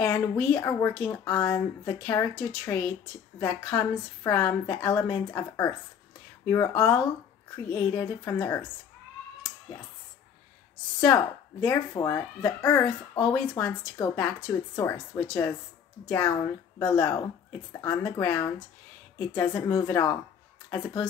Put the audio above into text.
And we are working on the character trait that comes from the element of earth. We were all created from the earth. Yes. So, therefore, the earth always wants to go back to its source, which is down below. It's on the ground. It doesn't move at all, as opposed